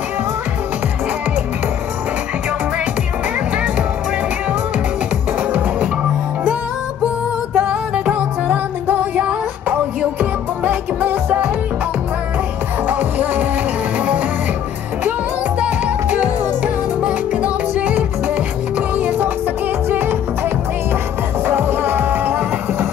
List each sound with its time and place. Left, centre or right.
7.5 s music: centre
12.8 s music: right
15.6 s music: right
21.5 s music: right